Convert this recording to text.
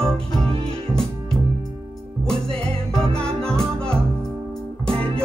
Keys was a book of numbers. And